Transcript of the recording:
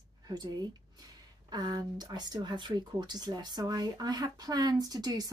hoodie, and I still have 3/4 left. So I have plans to do